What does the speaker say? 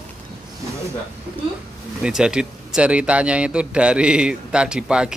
Ini jadi ceritanya itu dari tadi pagi.